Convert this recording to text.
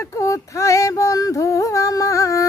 কোথায় বন্ধু আমার?